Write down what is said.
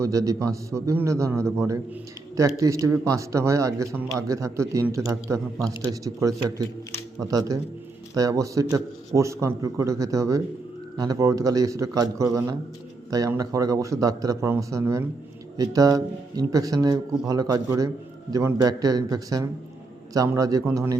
যদি 500 বিভিন্ন ধরনের হতে পারে। তো একটি স্ট্রিপে 5টা হয়, আগে থাকতো 3টে থাকতো, এখন 5টা স্ট্রিপ করেছে একটি পাতাতে। তাই অবশ্যই এটা কোর্স কমপ্লিট করে খেতে হবে, নাহলে পরবর্তীকালে এই ওষুধটা কাজ করবে না। তাই আমরা খাওয়ার আগে অবশ্যই ডাক্তারের পরামর্শ নেবেন। এটা ইনফেকশানে খুব ভালো কাজ করে, যেমন ব্যাকটেরিয়াল ইনফেকশান, চামড়া যে কোনো ধরনের।